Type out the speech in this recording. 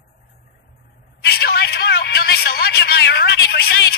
There's still life tomorrow. Don't miss the launch of my rocket for science.